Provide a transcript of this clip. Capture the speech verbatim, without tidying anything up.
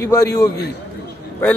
बारी होगी। पहले।